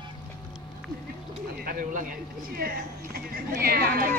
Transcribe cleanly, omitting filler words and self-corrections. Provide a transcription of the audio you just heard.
Ntar diulang ya. Iya.